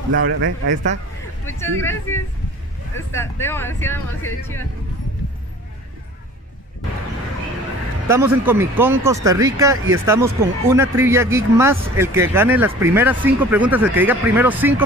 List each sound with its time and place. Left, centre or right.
0.1 s speech: right
1.4 s speech: centre
8.1 s speech: centre